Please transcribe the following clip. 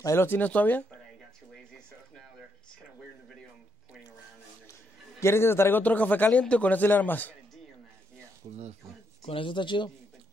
¿Ahí los tienes todavía? ¿Quieres que te traiga otro café caliente o con este le armas? Con este. ¿Con este está chido?